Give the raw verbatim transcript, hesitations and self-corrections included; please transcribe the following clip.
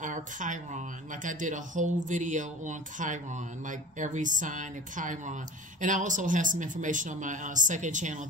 Our Chiron. Like I did a whole video on Chiron, like every sign of Chiron. And I also have some information on my uh, second channel.